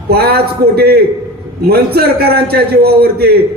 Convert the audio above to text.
5 कोटी मंचरकरांच्या जीवावरती.